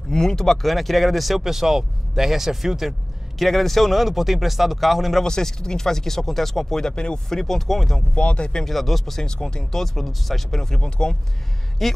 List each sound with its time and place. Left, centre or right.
0.1 s speech: centre
3.3 s speech: centre
5.2 s speech: centre
8.1 s speech: left
8.6 s speech: centre
11.8 s speech: centre